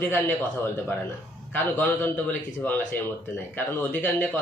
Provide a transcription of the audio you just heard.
অধিকার নিয়ে কথা বলতে পারে না, কারণ গণতন্ত্র বলে কিছু বাংলাদেশে এই মুহূর্তে নাই। কারণ অধিকার নিয়ে।